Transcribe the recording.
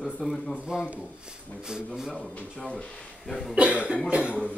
Представник Нацбанку, ми повідомляли, вручали. Як ви вважаєте, можемо?